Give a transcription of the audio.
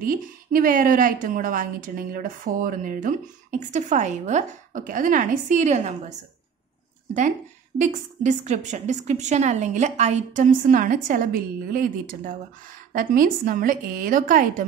3. ഇനി വേറെ ഒരു ഐറ്റം കൂടെ വാങ്ങിയിട്ടുണ്ടെങ്കിൽ ഇവിടെ 4 എന്ന് എഴുതും. നെക്സ്റ്റ് 5. ഓക്കെ, അതിനാണ് serial numbers. Then description. Description അല്ലെങ്കിൽ ഐറ്റംസ് എന്നാണ് ചില ബില്ലുകൾ എഴുതിയിട്ടുണ്ടാവുക. That means നമ്മൾ ഏതൊക്കെ ഐറ്റംസ്.